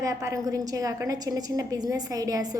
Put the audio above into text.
వ్యాపారం గురించే కాకుండా చిన్న చిన్న బిజినెస్ ఐడియాస్.